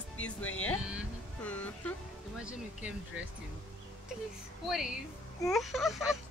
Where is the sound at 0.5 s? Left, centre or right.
Left.